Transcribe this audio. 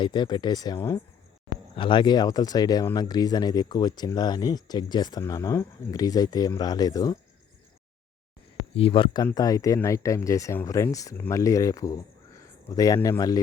అయితే పెట్టేసాము. అలాగే అవతల సైడ్ ఏమన్నా గ్రీజ్ అనేది ఎక్కువ వచ్చిందా అని చెక్ చేస్తున్నాను. గ్రీజ్ అయితే ఏం రాలేదు. ఈ వర్క్ అంతా అయితే నైట్ టైం చేసాము ఫ్రెండ్స్. మళ్ళీ రేపు ఉదయాన్నే మళ్ళీ.